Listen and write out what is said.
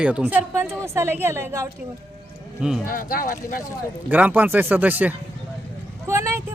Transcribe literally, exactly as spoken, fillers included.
या तुमची? सरपंच उसाला गेलाय गावठीवर. हम्म. ग्रामपंचायत सदस्य? कोण आहे ते?